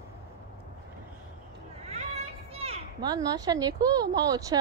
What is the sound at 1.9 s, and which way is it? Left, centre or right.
Children playing, right.